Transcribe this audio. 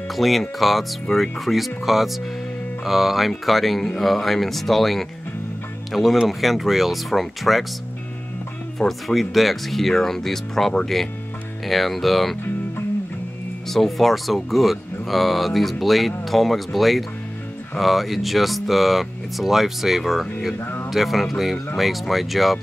Clean cuts, very crisp cuts. I'm installing aluminum handrails from Trex for 3 decks here on this property, and so far so good. This blade, Tomax blade, it's a lifesaver. It definitely makes my job